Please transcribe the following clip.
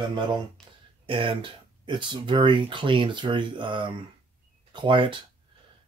Gunmetal, and it's very clean. It's very quiet.